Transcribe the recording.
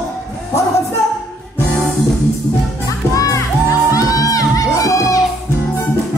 바로 갑시다.